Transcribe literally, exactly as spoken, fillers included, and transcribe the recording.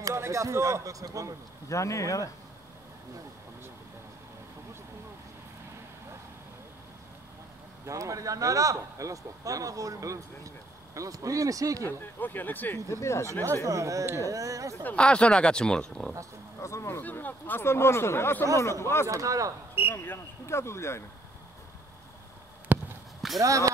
Γιάννη, έλα. Έλα στο. Πάμε, αγόρι μου. Πήγαινε εσύ εκεί. Όχι, Αλέξη. Δεν πειράζει. Άστο να κάτσει μόνος του. Άστον μόνο του. Άστον μόνο του. Άστον μόνο του. Άστον. Δικιά του δουλειά είναι. Μπράβο.